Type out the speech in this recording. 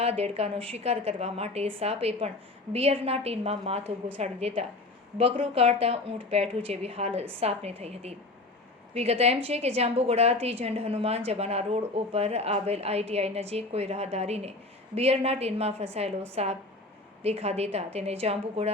દેડકાનો શિકાર કરવા માટે સાપે પણ બિયરના ટીનમાં માથું ઘુસાડી દેતા બકરું કાઢતા ઊંટ પેઠું જેવી હાલત સાપની થઈ હતી. વિગત એમ છે કે જાંબુઘોડાથી ઝંડ હનુમાન જવાના રોડ ઉપર આવેલ આઈટીઆઈ નજીક કોઈ રાહદારીને બિયરના ટીનમાં ફસાયેલો સાપ દેખા દેતા તેને જાંબુઘોડા.